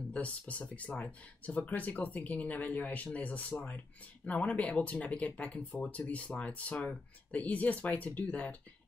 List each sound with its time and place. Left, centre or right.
0.1 s speech: centre